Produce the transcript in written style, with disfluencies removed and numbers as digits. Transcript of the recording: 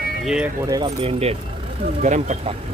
ये एक हो रहेगा बैंडेड गरम पट्टा।